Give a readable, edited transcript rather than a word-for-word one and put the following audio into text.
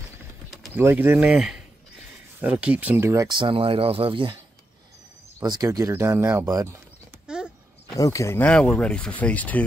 You like it in there? That'll keep some direct sunlight off of you. Let's go get her done now, bud. Okay, now we're ready for phase two.